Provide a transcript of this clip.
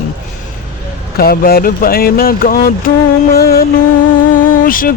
খাবার পায় না কত মানুষ।